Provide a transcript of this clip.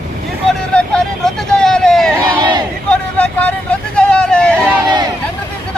ఈ కోడూరులో క్వారీని రద్దు చేయాలి. ఈ కోడూరులో క్వారీని రద్దు చేయాలి. టెండర్ తీసిన.